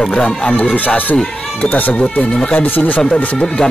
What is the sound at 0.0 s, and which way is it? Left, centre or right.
Speech, left.